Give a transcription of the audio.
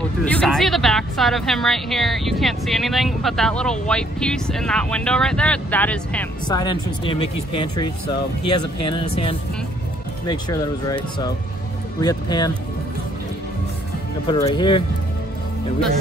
You can see the back side of him right here. You can't see anything, but that little white piece in that window right there, that is him. Side entrance near Mickey's Pantry. So he has a pan in his hand. Make sure that it was right. So we got the pan. I'm gonna put it right here. And we